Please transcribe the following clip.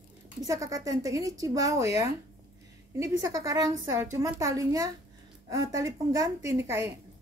Bisa kakak tenteng, ini cibao ya. Ini bisa kakak rangsel, cuman talinya tali pengganti nih kak.